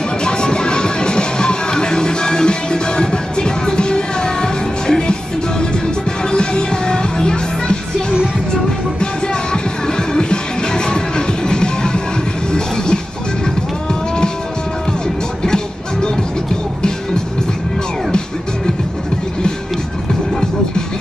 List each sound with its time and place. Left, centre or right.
0.2 s music: left
6.3 s music: left
9.0 s music: left
15.4 s music: centre